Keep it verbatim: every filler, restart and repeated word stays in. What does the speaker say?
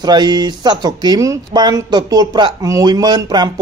ស្រីសាត់សុគីមបានទទួលប្រាក់មួយម៉ឺនប្រាំ